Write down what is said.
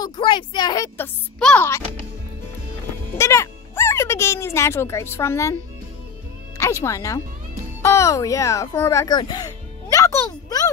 Grapes that hit the spot. Where have you been getting these natural grapes from then? I just want to know. Oh yeah, from our backyard. Knuckles, those